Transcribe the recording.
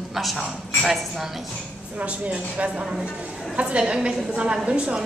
Mal schauen, ich weiß es noch nicht. Das ist immer schwierig, ich weiß auch noch nicht. Hast du denn irgendwelche besonderen Wünsche und